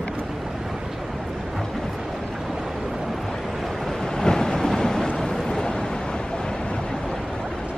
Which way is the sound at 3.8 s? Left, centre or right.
Centre.